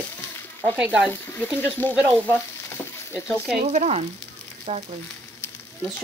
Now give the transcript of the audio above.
Okay, guys, you can just move it over. It's okay. Just move it on. Exactly. Let's